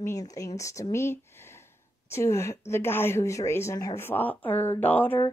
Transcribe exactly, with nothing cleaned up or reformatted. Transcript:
Mean things to me, to the guy who's raising her fa- her daughter.